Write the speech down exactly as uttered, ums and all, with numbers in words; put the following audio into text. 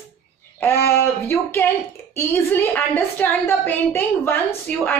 Uh, you can easily understand the painting once you